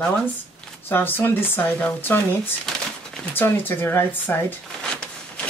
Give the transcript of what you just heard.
Allowance. So I've sewn this side. I will turn it and turn it to the right side.